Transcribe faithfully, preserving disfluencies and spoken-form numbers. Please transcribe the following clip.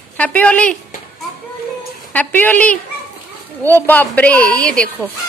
Happy Holi, happy Holi. वो बाप रे, ये देखो।